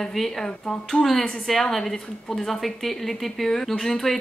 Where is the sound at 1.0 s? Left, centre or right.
Centre.